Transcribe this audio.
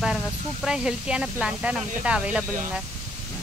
பாருங்கள், சூப்பராக ஹெல்த்தியான பிளான்ட்டாக நம்மக்கிட்ட அவைலபிளுங்க.